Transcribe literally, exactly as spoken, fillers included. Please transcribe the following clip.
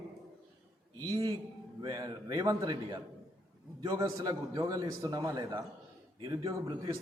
ఈ వే- రేవంత్ రెడ్డి గారు ఉద్యోగస్తులకు ఉద్యోగాలు ఇస్తున్నామా లేదా, నిరుద్యోగ భృతి.